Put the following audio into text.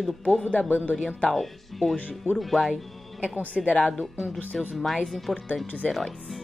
Do povo da Banda Oriental, hoje Uruguai, é considerado um dos seus mais importantes heróis.